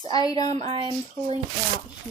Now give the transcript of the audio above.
Item I'm pulling out